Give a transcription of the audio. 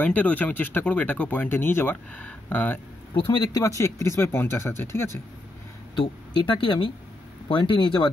পয়েন্টে রয়েছে, আমি চেষ্টা করবো এটাকেও পয়েন্টে নিয়ে যাওয়ার। প্রথমে দেখতে পাচ্ছি 31/50 আছে, ঠিক আছে। তো এটাকে আমি পয়েন্টে নিয়ে যাওয়ার।